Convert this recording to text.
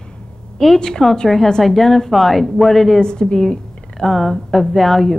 Each culture has identified what it is to be of value.